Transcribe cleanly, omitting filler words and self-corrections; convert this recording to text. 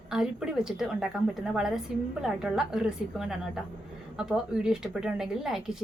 അരിപ്പൊടി വെച്ചിട്ട് ഉണ്ടാക്കാൻ പറ്റുന്ന വളരെ സിമ്പിളായിട്ടുള്ള ഒരു റെസിപ്പി കൊണ്ടാണ് കേട്ടോ. അപ്പോൾ വീഡിയോ ഇഷ്ടപ്പെട്ടിട്ടുണ്ടെങ്കിൽ ലൈക്ക്.